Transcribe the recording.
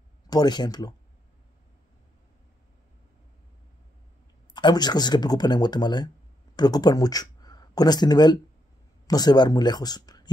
Por ejemplo. Hay muchas cosas que preocupan en Guatemala, ¿eh? Preocupan mucho. Con este nivel no se va a ir muy lejos.